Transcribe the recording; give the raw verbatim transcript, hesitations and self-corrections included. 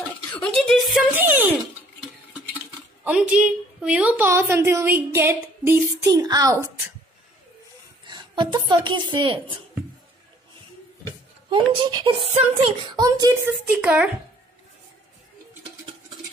O M G, there's something! O M G, we will pause until we get this thing out. What the fuck is it? O M G, it's something! O M G, it's a sticker.